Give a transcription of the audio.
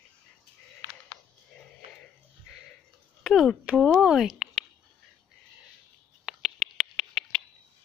Good boy.